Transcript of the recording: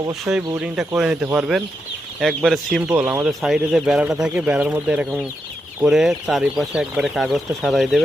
অবশ্যই বোর্ডিংটা করে নিতে পারবেন, একবারে সিম্পল। আমাদের সাইডে যে বেড়াটা থাকে, বেড়ার মধ্যে এরকম করে চারিপাশে একবারে কাগজটা সাজাই দেবেন।